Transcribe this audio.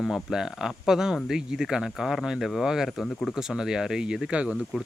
மாப்பிள்ள. அப்போ தான் வந்து இதுக்கான காரணம், இந்த விவாகரத்தை வந்து கொடுக்க சொன்னது யார், எதுக்காக வந்து.